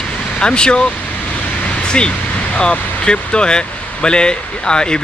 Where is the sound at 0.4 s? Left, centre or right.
Left.